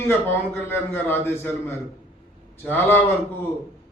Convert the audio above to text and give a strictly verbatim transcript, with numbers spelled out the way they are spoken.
పవన్ కళ్యాణ్ గారి ఆదేశాల మేరకు చాలా వరకు.